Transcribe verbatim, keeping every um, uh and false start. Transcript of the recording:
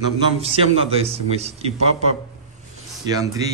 Нам, нам всем надо смсить. И папа, и Андрей.